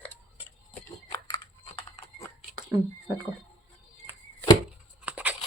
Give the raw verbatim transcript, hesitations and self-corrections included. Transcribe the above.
పట్టుకో.